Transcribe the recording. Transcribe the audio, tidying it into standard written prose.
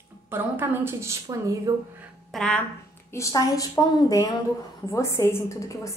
prontamente disponível para estar respondendo vocês em tudo que vocês